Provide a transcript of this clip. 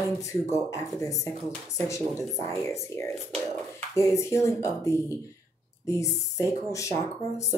To go after their sexual desires here as well. There is healing of the sacral chakra. So